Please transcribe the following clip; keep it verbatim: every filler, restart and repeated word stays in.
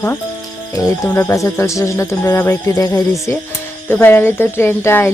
এই তোমরা পেঁচারথল স্টেশনটা তোমরা আবার একটু দেখাই দিছি। তো ফাইনালি তো ট্রেনটা।